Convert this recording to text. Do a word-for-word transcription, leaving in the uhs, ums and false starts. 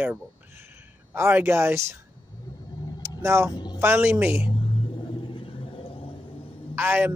Terrible. All right, guys. Now, finally, me. I am.